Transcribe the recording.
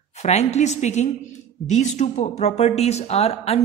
Frankly speaking, these two properties are